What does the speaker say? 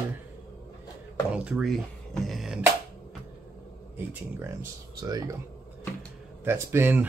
103 and 18 grams. So there you go. That's been